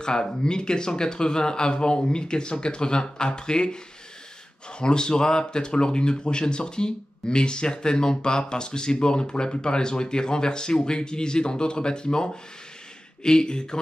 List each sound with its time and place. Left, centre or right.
0.0 s speech: centre